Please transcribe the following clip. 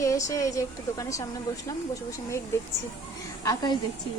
এসে এই যে একটু দোকানের সামনে বসলাম, বসে বসে মেঘ দেখছি, আকাশ দেখছি।